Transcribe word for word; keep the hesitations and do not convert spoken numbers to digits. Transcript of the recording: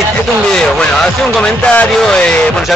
Este es un video, bueno, hace un comentario, eh, bueno, ya.